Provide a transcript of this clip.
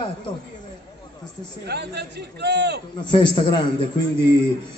Una festa grande, quindi.